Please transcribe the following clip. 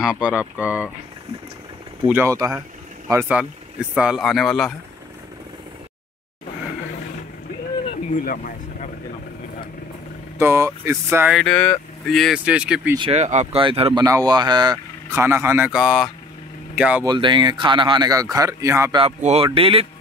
यहाँ पर आपका पूजा होता है हर साल, इस साल आने वाला है। तो इस साइड ये स्टेज के पीछे आपका इधर बना हुआ है खाना खाने का, क्या बोलते हैं, खाना खाने का घर। यहाँ पे आपको डेली।